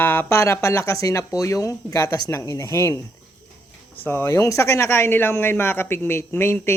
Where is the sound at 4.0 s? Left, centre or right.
Left.